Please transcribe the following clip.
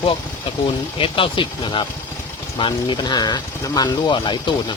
พวกตระกูล S90 นะครับ มันมีปัญหาน้ำมันรั่วไหลตูดนะ